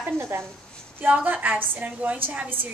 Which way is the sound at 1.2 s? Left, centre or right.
Right.